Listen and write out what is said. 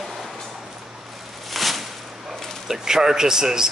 The carcasses